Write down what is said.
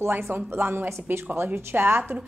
Lá no SP Escola de Teatro.